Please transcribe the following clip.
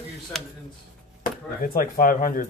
You send it in. If it's like 500.